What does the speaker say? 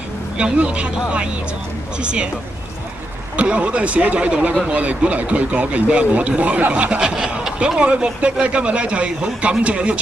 融入他的話意中。謝謝。佢有好多嘢寫咗喺度啦，咁我哋本來係佢講嘅，而家我做幫佢講。咁我嘅目的咧，今日咧就係好感謝呢個。